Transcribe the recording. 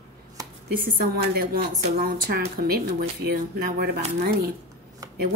This is someone that wants a long-term commitment with you, not worried about money. They